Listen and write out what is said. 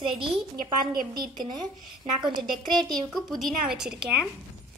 Ready. இங்கே பாருங்கள் எப்படி இருக்குன்னு. நான் கொஞ்சம் டெக்கரேட்டிவ்க்கு புதினா வச்சுருக்கேன்.